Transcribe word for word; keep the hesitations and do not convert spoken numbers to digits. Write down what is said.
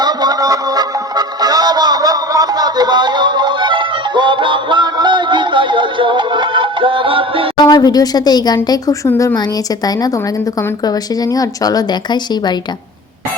নম নম ব্রহ্মণ্য দেবায় গোব্রাহ্মণ্য গীতায় চ জগতি। আমার ভিডিওর সাথে এই গানটাই খুব সুন্দর মানিয়েছে, তাই না? তোমরা কিন্তু কমেন্ট করে অবশ্যই জানিও। আর চলো দেখাই সেই বাড়িটা।